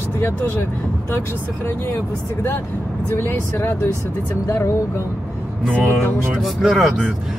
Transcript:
Что я тоже так же сохраняю всегда, удивляюсь и радуюсь вот этим дорогам. Но действительно радует.